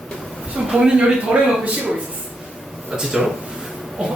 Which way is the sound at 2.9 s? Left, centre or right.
Centre.